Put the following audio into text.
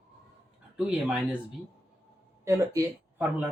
Two A minus B এলো এ formula.